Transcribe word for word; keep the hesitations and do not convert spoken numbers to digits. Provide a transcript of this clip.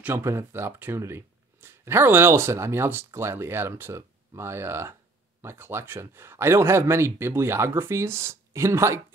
Jumping at the opportunity. And Harlan Ellison, I mean, I'll just gladly add him to my uh, my collection. I don't have many bibliographies in my